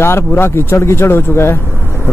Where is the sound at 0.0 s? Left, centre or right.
Left.